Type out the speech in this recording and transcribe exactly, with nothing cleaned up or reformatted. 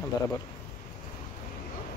बराबर.